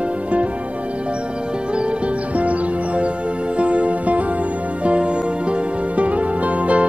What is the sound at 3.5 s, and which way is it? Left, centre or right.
Music, right.